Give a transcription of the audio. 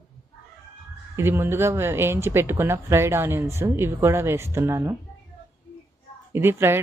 ఇది ముందుగా వేయించి పెట్టుకున్న ఫ్రైడ్ ఆనియన్స్, ఇవి కూడా వేస్తున్నాను. ఇది ఫ్రైడ్.